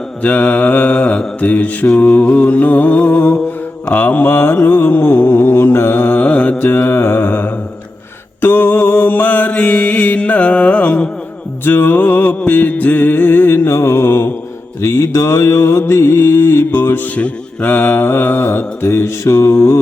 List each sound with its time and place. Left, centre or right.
0.2 s mantra: left
6.1 s mantra: left
11.6 s music: left
13.7 s mantra: left
14.8 s mantra: left
15.9 s music: left
17.2 s mantra: left